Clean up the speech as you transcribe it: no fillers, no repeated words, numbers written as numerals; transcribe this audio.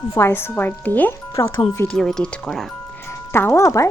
Voice over দিয়ে প্রথম video edit করা, তাও আবার।